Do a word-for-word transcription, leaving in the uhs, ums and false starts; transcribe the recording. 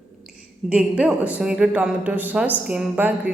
দেখবে ওর সঙ্গে একটু টমেটো সস কিংবা।